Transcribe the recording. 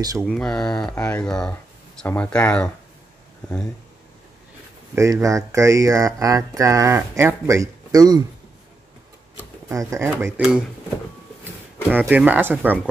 Súng AG 6AK rồi. Đấy. Đây là cây AKS74. AKS74. Tên mã sản phẩm của